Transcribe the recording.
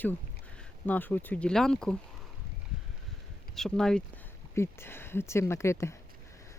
Цю нашу цю ділянку, щоб навіть під цим накрити.